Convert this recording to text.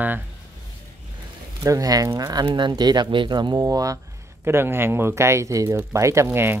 Đơn hàng anh chị đặc biệt là mua cái đơn hàng 10 cây thì được 700 ngàn.